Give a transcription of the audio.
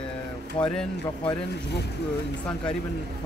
Xwarin, vexwarin ji bo însan karîbin.